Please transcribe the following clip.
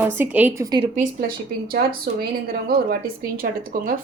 ₹850 plus shipping charge. So வேணுங்கிறவங்க ஒரு வாட்டி ஸ்க்ரீன்ஷாட் எடுத்துக்கோங்க.